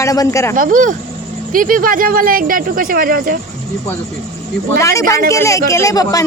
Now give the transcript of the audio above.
गाणं बंद करा. बाबू, पीपी बाजा मला एकदा. तू कसे वाजवायचं? गाणे बंद केले केले पप्पा.